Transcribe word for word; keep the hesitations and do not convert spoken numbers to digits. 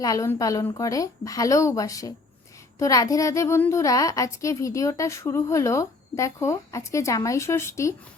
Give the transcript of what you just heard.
লালন পালন করে, ভালোবাসে। তো রাধে রাধে বন্ধুরা, আজকে ভিডিওটা শুরু হলো। দেখো, আজকে জামাই ষষ্ঠী।